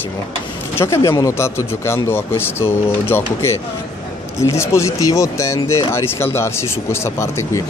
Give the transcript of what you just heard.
Ciò che abbiamo notato giocando a questo gioco è che il dispositivo tende a riscaldarsi su questa parte qui.